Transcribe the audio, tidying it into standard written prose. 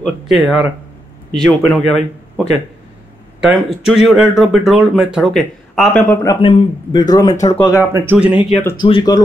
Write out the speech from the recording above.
Okay यार ये open हो गया भाई। Okay, time choose your airdrop withdrawal method. Okay, आप यहाँ पर अपने विड्रॉल मेथड को अगर आपने चूज नहीं किया तो चूज कर लो।